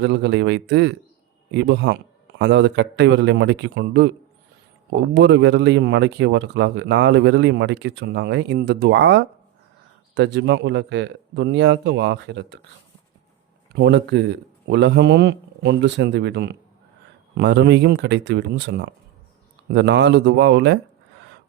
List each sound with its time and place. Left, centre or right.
0.0 s speech: right
5.1 s speech: right
13.7 s speech: right